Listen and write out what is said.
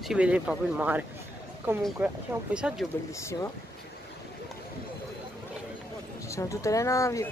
Si vede proprio il mare. Comunque c'è un paesaggio bellissimo. Ci sono tutte le navi.